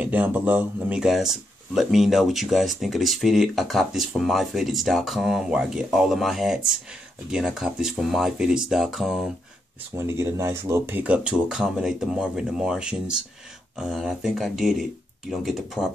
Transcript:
Down below. Let me know what you guys think of this fitted. I copped this from myfitteds.com where I get all of my hats. Again, I copped this from myfitteds.com. Just wanted to get a nice little pickup to accommodate the Marvin the Martians. I think I did it. You don't get the proper